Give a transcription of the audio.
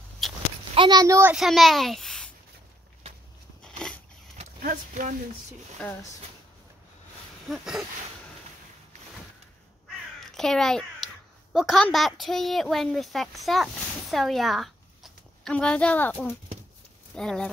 And I know it's a mess. That's Brandon's ass. Okay, right. We'll come back to you when we fix it. So yeah. I'm gonna do a little.